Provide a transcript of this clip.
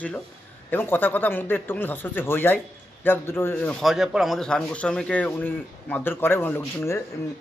ছিল এবং কথার মধ্যে একটুখানি ধস্তাধস্তি হয়ে যায়। যাক, দুটো হয়ে যাওয়ার পর আমাদের সায়ন গোস্বামীকে উনি মারধর করে ওনার লোকজনকে।